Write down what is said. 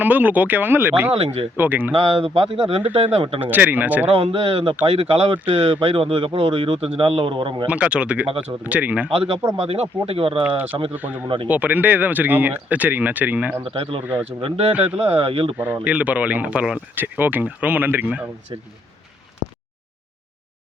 பண்ணும்போது உங்களுக்கு ஓகேவாங்கண்ணா இல்லை எப்படி? பரவாயில்லைங்க ஜி. ஓகேங்கண்ணா. நான் இது பார்த்தீங்கன்னா 2 டைம் தான் விட்டணுங்க. சரிங்கண்ணா. நம்ம உரம் வந்து இந்த பயிர் களை வெட்டு பயிர் வந்ததுக்கப்புறம் ஒரு 25 நாளில் ஒரு உரமுங்க. மக்காச்சோளத்துக்கு. மக்காச்சோளத்துக்கு. சரிங்கண்ணா. அதுக்கப்புறம் பார்த்தீங்கன்னா பூட்டைக்கு வர்ற சமயத்தில் கொஞ்சம் முன்னாடி. ஓ, இப்போ ரெண்டே தான் வச்சிருக்கீங்க. சரிங்கண்ணா, சரிங்கண்ணா. அந்த டயத்தில் ஒருக்கா வச்சோம். ரெண்டே டயத்தில் ஈல்டு பரவாயில்ல. ஈல்டு பரவாயில்லைங்கண்ணா, பரவாயில்ல. சரி, ஓகேங்கண்ணா, ரொம்ப நன்றிங்கண்ணா. ஆமாங்க, சரிங்க.